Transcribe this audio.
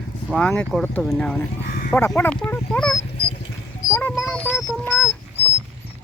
വാങ്ങിക്കൊടുത്തു പിന്നെ അവന്. പോടാ പോടാ പോടാ പോടാ പോടാ പോടാ പോടാ തുമ്മാ.